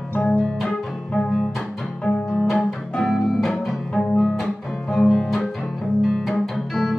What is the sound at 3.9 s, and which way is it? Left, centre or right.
Music, centre.